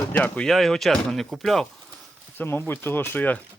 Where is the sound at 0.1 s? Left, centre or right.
Centre.